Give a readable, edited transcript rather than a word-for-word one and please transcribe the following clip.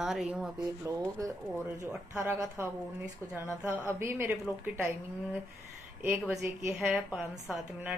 रही हूँ अभी व्लॉग, और जो 18 का था वो 19 को जाना था। अभी मेरे व्लॉग की टाइमिंग 1 बजे की है, 5-7 मिनट।